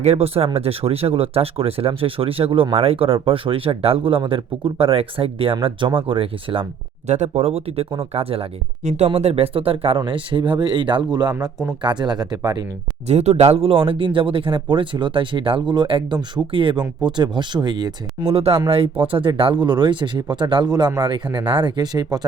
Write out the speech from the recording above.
আগের বছর আমরা যে সরিষাগুলো চাষ করেছিলাম সেই সরিষাগুলো মাড়াই করার পর সরিষার ডালগুলো আমাদের পুকুর পাড়ার এক সাইড দিয়ে আমরা জমা করে রেখেছিলাম, যাতে পরবর্তীতে কোনো কাজে লাগে। কিন্তু আমাদের ব্যস্ততার কারণে সেইভাবে এই ডালগুলো আমরা কোনো কাজে লাগাতে পারিনি। যেহেতু ডালগুলো অনেকদিন যাবত এখানে পড়েছিল, তাই সেই ডালগুলো একদম শুকিয়ে এবং পচে ভস্ম হয়ে গিয়েছে। মূলত আমরা এই পচা যে ডালগুলো রয়েছে সেই পচা ডালগুলো আমরা আর এখানে না রেখে সেই পচা